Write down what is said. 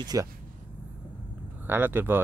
Chuyển khá là tuyệt vời.